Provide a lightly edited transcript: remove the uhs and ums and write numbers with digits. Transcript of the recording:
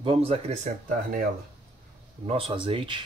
Vamos acrescentar nela o nosso azeite.